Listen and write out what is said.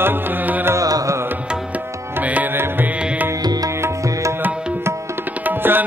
राख मेरे मिथिला।